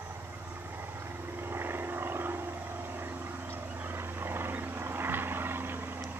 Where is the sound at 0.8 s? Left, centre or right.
Right.